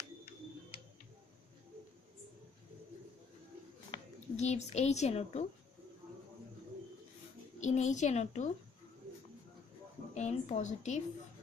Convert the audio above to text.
Gives HNO2. In HNO2, N positive,